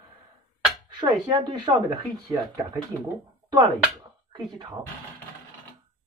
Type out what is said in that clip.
率先对上面的黑棋展开进攻，断了一个黑棋长。